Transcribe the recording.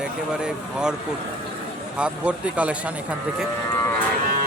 একেবারে ভরপুর হাত ভর্তি কালেকশন এখান থেকে।